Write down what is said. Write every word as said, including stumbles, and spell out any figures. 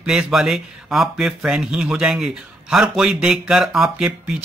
Place वाले आपके fan ही हो जाएंगे। हर कोई देखकर आपके पीछे।